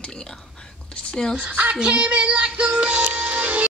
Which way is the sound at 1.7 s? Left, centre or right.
Right.